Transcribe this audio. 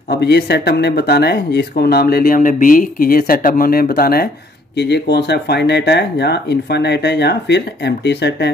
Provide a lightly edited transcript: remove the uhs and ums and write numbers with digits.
अब ये सेट हमने बताना है, इसको नाम ले लिया हमने बी, कि ये सेट अब हमने बताना है कि ये कौन सा फाइनाइट है या इनफाइनाइट है या फिर एम्प्टी सेट है।